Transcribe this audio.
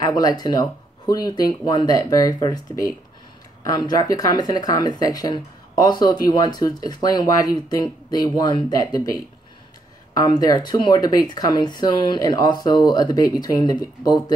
I would like to know, who do you think won that very first debate? Drop your comments in the comment section. Also, if you want to explain why do you think they won that debate. There are two more debates coming soon, and also a debate between both.